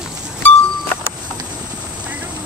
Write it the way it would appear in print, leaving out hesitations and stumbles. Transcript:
(no speech)